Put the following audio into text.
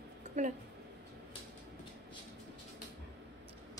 Come on.